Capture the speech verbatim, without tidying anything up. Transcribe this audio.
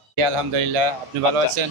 আলহামদুলিল্লাহ, আপনি ভালো আছেন?